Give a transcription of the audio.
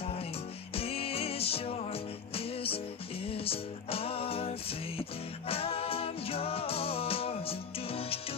Time is short. This is our fate. I'm yours. Do.